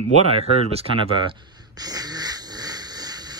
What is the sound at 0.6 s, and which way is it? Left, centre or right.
Speech, right.